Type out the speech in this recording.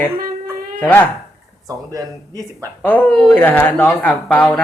ใช่ป่ะ 2 เดือน 20 วัน โอ้ยนะฮะน้องอ่างเปานะ